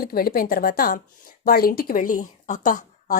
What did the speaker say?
వెళ్ళిపోయిన తర్వాత వాళ్ళ ఇంటికి వెళ్ళి, అక్క.